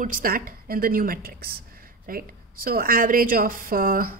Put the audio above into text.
Puts that in the new matrix, right? So average of